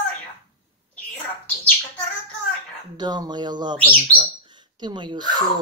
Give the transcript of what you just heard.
Лера, птичка дорогая. Да, моя лапонька, ты мое солнце.